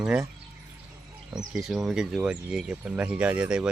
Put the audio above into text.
હે. કેશી મમ્મી કે જોવા જઈએ કે પણ નહીં જવા દેતા.